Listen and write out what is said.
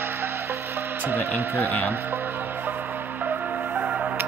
To the Anker amp.